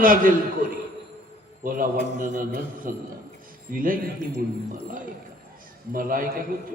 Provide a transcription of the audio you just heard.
নাযিল করি। ওয়ালাউ আন্নানা নাযালনা ইলাইহিমুল মালাইকা, মালাইকা হচ্ছে।